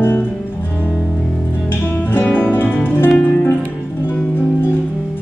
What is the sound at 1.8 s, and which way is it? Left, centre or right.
Music, left.